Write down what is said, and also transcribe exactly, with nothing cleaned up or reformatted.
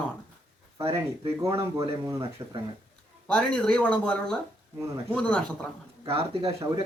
ഭരണി ത്രികോണം പോലെ മൂന്ന് നക്ഷത്രങ്ങൾ. ഭരണി ത്രികോണം പോലുള്ള മൂന്ന് മൂന്ന് നക്ഷത്രങ്ങൾ. നക്ഷത്രങ്ങൾ. കാർത്തിക ശൗര്യ.